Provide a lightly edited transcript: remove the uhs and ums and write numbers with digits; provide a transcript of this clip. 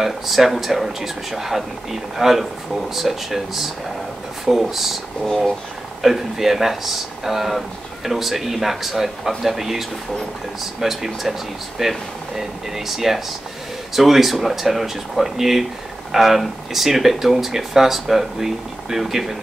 Several technologies which I hadn't even heard of before, such as Perforce or OpenVMS, and also Emacs I've never used before because most people tend to use Vim in ECS. So all these sort of like technologies were quite new. It seemed a bit daunting at first, but we were given